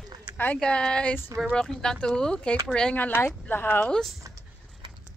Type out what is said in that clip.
Hi guys, we're walking down to Cape Reinga Lighthouse.